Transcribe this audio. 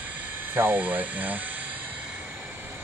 Cowl right now.